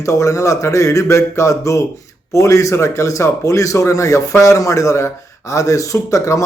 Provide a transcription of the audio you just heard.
ಇಂಥವುಗಳನ್ನೆಲ್ಲ ತಡೆ ಹಿಡಿಬೇಕಾದ್ದು ಪೊಲೀಸರ ಕೆಲಸ. ಪೊಲೀಸವರನ್ನ FIR ಮಾಡಿದ್ದಾರೆ, ಆದರೆ ಸೂಕ್ತ ಕ್ರಮ.